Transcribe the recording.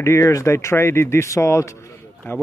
Years they traded this salt.